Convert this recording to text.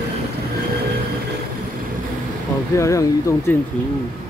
好漂亮一栋建筑物。